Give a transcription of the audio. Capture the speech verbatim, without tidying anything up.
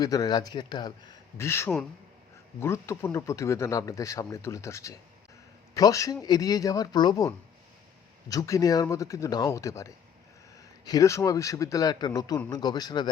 প্রতিবেদনের আজকে একটা ভীষণ গুরুত্বপূর্ণ প্রতিবেদন আপনাদের সামনে তুলে ধরছে। ফ্লসিং এড়িয়ে যাওয়ার প্রলোভন ঝুঁকি নেওয়ার মতো কিন্তু নাও হতে পারে। হিরোশিমা বিশ্ববিদ্যালয়ের একটা নতুন গবেষণা।